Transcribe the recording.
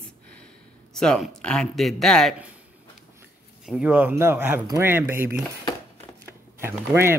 So I did that. And you all know I have a grandbaby. I have a grand.